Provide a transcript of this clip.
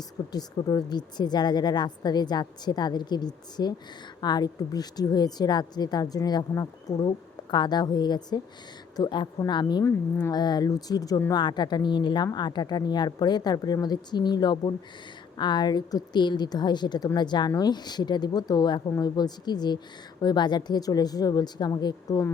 Biscuit টিস্কুটও দিচ্ছে, যারা যারা রাস্তা দিয়ে যাচ্ছে তাদেরকে দিচ্ছে। আর একটু বৃষ্টি হয়েছে রাত্রে, তার জন্য দেখো না পুরো কাদা হয়ে গেছে। তো এখন আমি লুচির জন্য আটাটা নিয়ে নিলাম। আটাটা নেওয়ার পরে তারপরে এর মধ্যে চিনি, লবণ আর একটু তেল দিতে হয়, সেটা তোমরা জানোই, সেটা দিব। তো এখন ওই বলছি কি যে ওই বাজার থেকে চলে এসেছে, ওই বলছি কি আমাকে একটু।